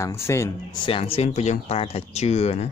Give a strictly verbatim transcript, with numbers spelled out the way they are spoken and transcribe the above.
ងសេនសៀងសេនពួកយើងប្រែថាជឿណា។